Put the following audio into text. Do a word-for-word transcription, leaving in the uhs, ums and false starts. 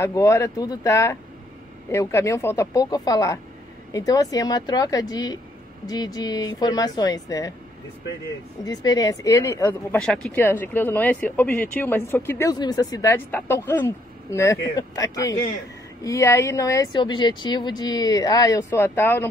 Agora tudo tá... É, o caminhão falta pouco a falar. Então, assim, é uma troca de, de, de informações, né? De experiência. De experiência. Ele, eu vou baixar aqui que a Cleusa não é esse objetivo, mas isso aqui, Deus livre, essa cidade tá torrando, né? Tá quente. Tá quente. E aí não é esse objetivo de, ah, eu sou a tal, não.